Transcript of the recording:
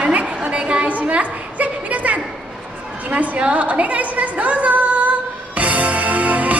ね、お願いします。じゃあ皆さんいきますよ。お願いします。どうぞ。